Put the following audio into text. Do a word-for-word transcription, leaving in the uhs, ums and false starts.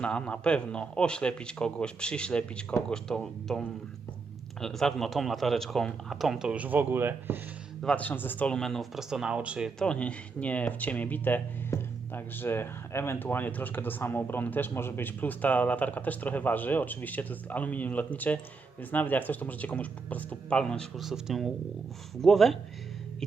Na pewno oślepić kogoś, przyślepić kogoś tą, tą, zarówno tą latareczką, a tą to już w ogóle. dwa tysiące sto lumenów prosto na oczy, to nie, nie w ciemię bite. Także ewentualnie troszkę do samoobrony też może być, plus ta latarka też trochę waży, oczywiście to jest aluminium lotnicze, więc nawet jak coś, to możecie komuś po prostu palnąć po prostu w tym w głowę. I